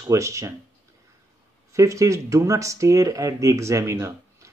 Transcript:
Question. Fifth is, do not stare at the examiner.